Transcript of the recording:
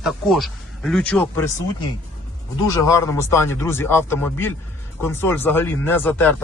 Також лючок присутній. В дуже гарному стані, друзі, автомобіль. Консоль взагалі не затерта.